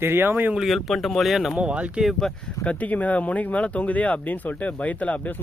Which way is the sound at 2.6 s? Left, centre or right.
Left.